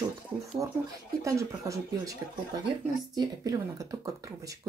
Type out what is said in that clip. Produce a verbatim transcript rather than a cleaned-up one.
Четкую форму и также прохожу пилочкой по поверхности, опиливаю ноготок как трубочку.